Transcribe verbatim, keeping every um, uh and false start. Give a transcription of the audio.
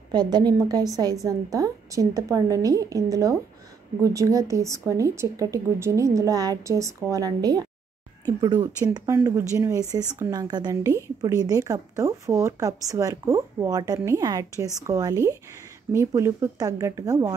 పెద్ద నిమ్మకాయ సైజ్ అంతా చింతపండుని ఇందులో గుజ్జుగా తీసుకొని చిక్కటి గుజ్జుని ఇందులో యాడ్ చేసుకోవాలండి. ఇప్పుడు చింతపండు గుజ్జుని వేసేసుకున్నాం కదండి. ఇప్పుడు ఇదే కప్తో ఫోర్ కప్స్ వరకు వాటర్ని యాడ్ చేసుకోవాలి. మీ పులుపుకి తగ్గట్టుగా.